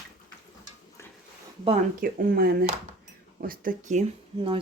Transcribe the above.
Банки у мене ось такі.